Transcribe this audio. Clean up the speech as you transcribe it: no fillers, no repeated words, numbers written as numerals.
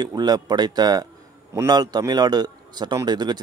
உள்ள படைத்த முன்னாள் தமிழ்நாடு சட்டமன்ற எதிர்க்கட்சி.